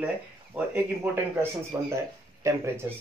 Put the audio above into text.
है। और एक इंपॉर्टेंट क्वेश्चन बनता है टेम्परेचर।